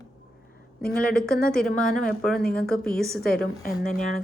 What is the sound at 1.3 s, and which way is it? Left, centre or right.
Speech, left.